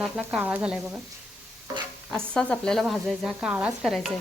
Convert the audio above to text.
आपला काळा झाला आहे बघा, असाच आपल्याला भाजायचा, काळाच करायचा आहे.